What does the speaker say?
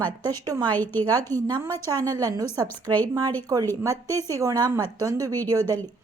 ಮತ್ತಷ್ಟು ಮಾಹಿತಿಗಾಗಿ ನಮ್ಮ ಚಾನಲನ್ನು ಸಬ್ಸ್ಕ್ರೈಬ್ ಮಾಡಿಕೊಳ್ಳಿ. ಮತ್ತೆ ಸಿಗೋಣ ಮತ್ತೊಂದು ವಿಡಿಯೋದಲ್ಲಿ.